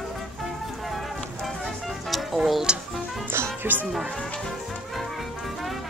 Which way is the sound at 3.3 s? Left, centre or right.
Right.